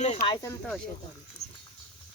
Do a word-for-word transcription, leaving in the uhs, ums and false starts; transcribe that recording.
খাইছেন তো সেটা।